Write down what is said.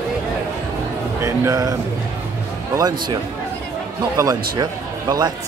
In Valencia. Not Valencia, Valletta.